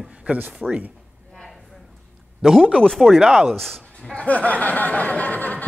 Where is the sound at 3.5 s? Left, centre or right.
Centre.